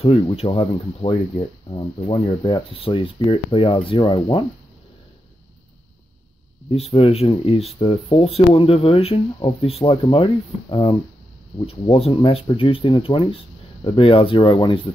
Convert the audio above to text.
Two, which I haven't completed yet. The one you're about to see is BR01. This version is the four-cylinder version of this locomotive, which wasn't mass-produced in the 20s. The BR01 is the